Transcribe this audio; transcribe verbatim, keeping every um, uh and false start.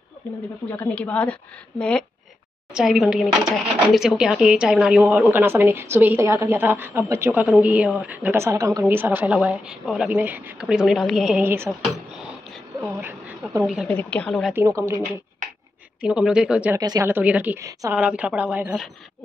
अपने मंदिर में पूजा करने के बाद मैं चाय भी बन रही है मेरी, चाय मंदिर से होके आके चाय बना रही हूँ। और उनका नाश्ता मैंने सुबह ही तैयार कर दिया था। अब बच्चों का करूँगी और घर का सारा काम करूँगी, सारा फैला हुआ है। और अभी मैं कपड़े धोने डाल दिए हैं ये सब, और अब करूँगी घर में। देखो क्या हाल हो रहा है तीनों कमरे में, तीनों कमरे में देखो जरा कैसी हालत हो रही है घर की, सारा बिखरा पड़ा हुआ है घर।